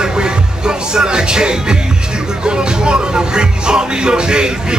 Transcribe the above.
With. Don't sell like KB. You could go to the Marines, Army or Navy.